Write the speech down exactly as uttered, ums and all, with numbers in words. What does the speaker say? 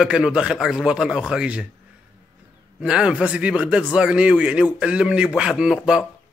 كانوا داخل أرض الوطن أو خارجه. نعم، فسيدي بغداد زارني ويعني وألمني بواحد النقطة.